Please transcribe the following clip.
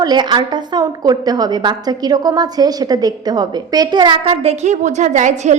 হলে আল্ট্রাসাউন্ড করতে হবে, বাচ্চা কিরকম আছে সেটা দেখতে হবে। পেটের আকার দেখেই বোঝা যায় ছেলে।